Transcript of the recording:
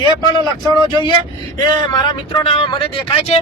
જે પણ લક્ષણો જોઈએ એ મારા મિત્રોના મને દેખાય છે.